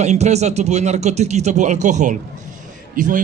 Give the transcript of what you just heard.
Impreza, to były narkotyki, to był alkohol. I w moim